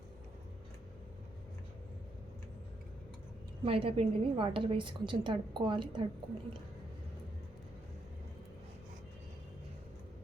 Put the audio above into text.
మైదా పిండిని వాటర్ వేసి కొంచెం తడుపుకోవాలి. తడుపుకొని.